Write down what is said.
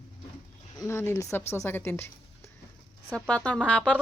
ನಾನು ಇಲ್ಲಿ ಸೊಪ್ಪು ಸೋಸಾಕತ್ತೀನಿ ರೀ. ಸೊಪ್ಪು ಆತು ನೋಡಿ ಮಹಾಪರ್ದ.